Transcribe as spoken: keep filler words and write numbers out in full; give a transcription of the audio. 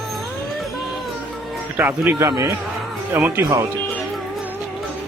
একটা আধুনিক গ্রামে এমনটি হওয়া উচিত।